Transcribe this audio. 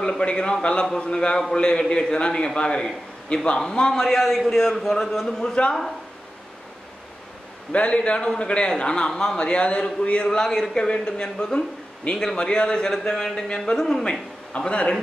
படிக்கிறோம், கள்ள பூசனுக்காக பிள்ளைய வெட்டி வச்சதெல்லாம் நீங்கள் பார்க்குறீங்க. இப்போ அம்மா மரியாதைக்குரியவர்கள் சொல்கிறது வந்து முழுசா வேலிடான ஒன்று கிடையாது. ஆனால் அம்மா மரியாதைக்குரியவர்களாக இருக்க வேண்டும் என்பதும் நீங்கள் மரியாதை செலுத்த வேண்டும் என்பதும் உண்மை. அப்பதான் ரெண்டு.